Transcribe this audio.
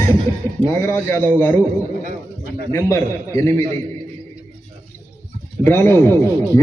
నాగరాజ్ యాదవ్ గారు నెంబర్ 8. డ్రాలో.